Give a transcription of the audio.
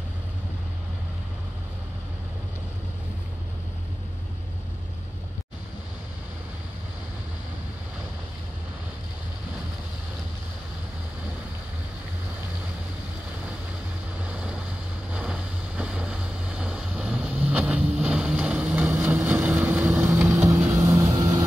(no speech)